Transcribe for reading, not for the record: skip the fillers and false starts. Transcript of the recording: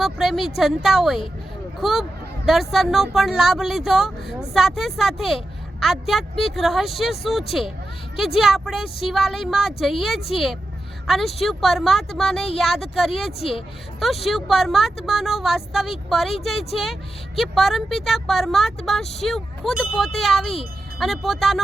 પ્રેમી જનતાઓએ ખૂબ દર્શનનો પણ લાભ લીધો. સાથે સાથે આધ્યાત્મિક રહસ્ય શું છે કે જે આપણે શિવાલયમાં જઈએ છીએ અને શિવ પરમાત્માને યાદ કરીએ છીએ, તો શિવ પરમાત્માનો વાસ્તવિક પરિચય છે કે પરમપિતા પરમાત્મા શિવ ખુદ પોતે આવી અને પોતાનો